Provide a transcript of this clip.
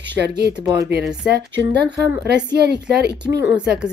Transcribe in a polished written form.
Ko'rsatkichlarga e'tibor berilsa, chindan ham rossiyaliklar 2018.